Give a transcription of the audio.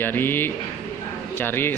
Cari.